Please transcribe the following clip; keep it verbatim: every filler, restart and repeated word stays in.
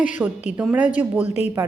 সত্যি তোমরা যে বলতেই পারো।